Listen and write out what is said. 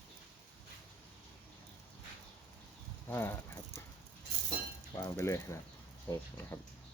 ห้านะครับ วางไปเลยนะครับหกนะครับ